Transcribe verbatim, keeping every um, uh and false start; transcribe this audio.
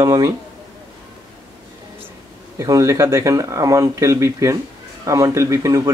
আমি এখন লেখা দেখেন আমানটেল ভিপিএন, আমানটেল ভিপিএন উপরে।